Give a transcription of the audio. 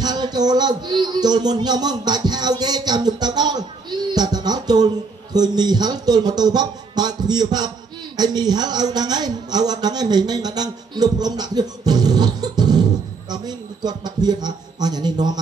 ហិលចូលទៅចូលមុនខ្ញុំហ្នឹងបាច់ហៅគេចាំខ្ញុំទៅដល់តែទៅដល់ចូលឃើញមីហិលទល់ម៉ូតូប៉ាប់បើកទ្វារប៉ាប់ហើយមីហិលឲ្យដឹងហើយឲ្យអត់ដឹងហើយមិនមកដឹងលុបផ្លុំដាក់គ្នាក៏មានគាត់បាត់ទ្វារថាអញអានេះនាំ។